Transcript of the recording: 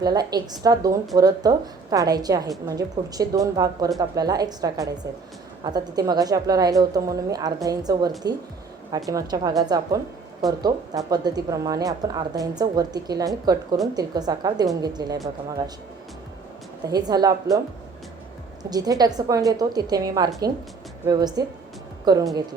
आपल्याला एक्स्ट्रा दोन परत काढायचे आहेत, म्हणजे पुढचे दोन भाग परत आपल्याला एक्स्ट्रा काढायचे आहेत. आता तिथे मगाशी आपलं राहिलं होतं म्हणून मी अर्धा इंच वरती पाठीमागच्या भागाचा आपण करतो त्या पद्धतीप्रमाणे आपण अर्धा इंच वरती केलं आणि कट करून तिरकस आकार देऊन घेतलेला आहे बघा मगाशी. आता हे झालं आपलं. जिथे टक्स पॉईंट येतो तिथे मी मार्किंग व्यवस्थित करून घेतलं.